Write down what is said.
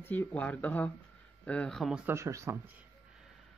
وعرضها 15 سنتي.